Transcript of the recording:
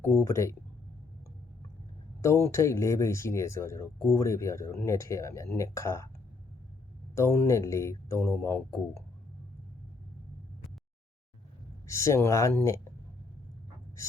9ပရိတ်3ထိတ်4ပိတ်ရှိနေဆိုတော့ကျွန်တော်9ပရိတ်ဖြစ်အောင်ကျွန်တော်2ထည့်ရပါဗျ။2ခါ3 2 4 3လုံးပေါင်း9 8 5 2။